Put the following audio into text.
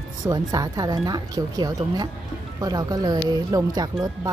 สวนสาธารณะเขียวๆตรงเนี้ยพวกเราก็เลยลงจากรถบัส